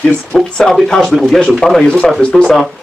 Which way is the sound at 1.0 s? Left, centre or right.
Centre.